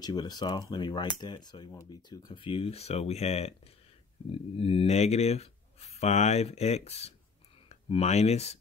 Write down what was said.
You would have saw. Let me write that so you won't be too confused. So we had negative 5x minus